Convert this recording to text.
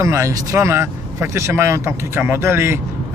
Na ich stronę faktycznie mają tam kilka modeli.